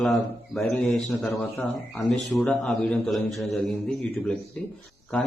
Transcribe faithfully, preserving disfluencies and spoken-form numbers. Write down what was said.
అలా వైరల్ చేసిన తర్వాత అన్వేష్ కూడా ఆ వీడియోని తొలగించడం జరిగింది యూట్యూబ్లోకి. కానీ.